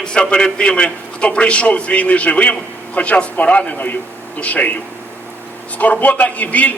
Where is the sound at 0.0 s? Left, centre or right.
Left.